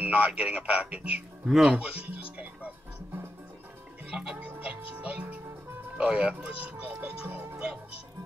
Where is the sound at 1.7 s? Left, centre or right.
Right.